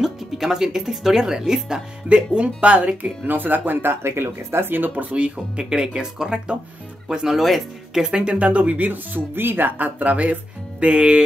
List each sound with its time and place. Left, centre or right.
0.0 s speech: centre; by 3.9 s right
4.0 s speech: right
4.7 s speech: right
5.1 s speech: centre
7.2 s speech: centre
8.0 s speech: centre